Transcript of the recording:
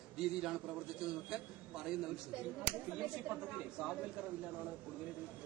രീതിയിലാണ് പ്രവർത്തിച്ചതെന്നൊക്കെ പറയുന്നവർ ശ്രദ്ധിക്കും. PMC പദ്ധതിയിലെ കാവ്യവൽക്കരണമില്ല എന്നാണ് പൊതുവെ.